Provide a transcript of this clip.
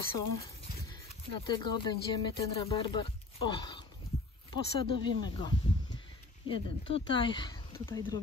Są, dlatego będziemy ten rabarbar, o, posadowimy go. Jeden tutaj, tutaj drugi.